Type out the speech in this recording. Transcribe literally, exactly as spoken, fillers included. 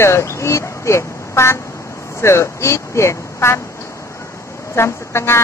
十一点半，十一点半，jam setengah.